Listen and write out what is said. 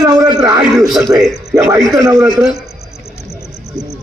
नवरात्र 8 दिवसाचं आहे. या बाईचं नवरात्र.